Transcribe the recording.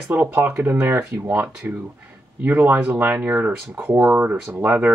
Nice little pocket in there if you want to utilize a lanyard or some cord or some leather.